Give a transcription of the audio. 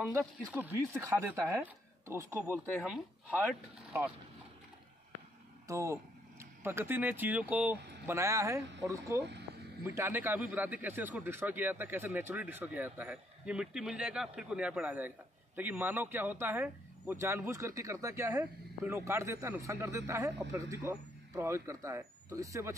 Fungus इसको बीज से खा देता है तो उसको बोलते हैं हम हार्ट रॉट। तो प्रकृति ने चीज़ों को बनाया है और उसको मिटाने का भी बताते कैसे उसको डिस्ट्रॉय किया जाता है, कैसे नेचुरली डिस्ट्रॉय किया जाता है। ये मिट्टी मिल जाएगा फिर कोई नया पेड़ आ जाएगा, लेकिन मानव क्या होता है, वो जानबूझ करके करता क्या है, पेड़ों काट देता है, नुकसान कर देता है और प्रकृति को प्रभावित करता है। तो इससे बच।